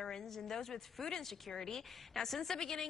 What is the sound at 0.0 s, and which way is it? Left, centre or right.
A woman's voice, centre.